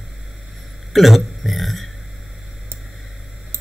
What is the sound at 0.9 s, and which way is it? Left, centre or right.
Burping, centre.